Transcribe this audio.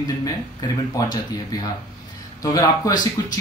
दिन में करीबन पहुंच जाती है बिहार। तो अगर आपको ऐसी कुछ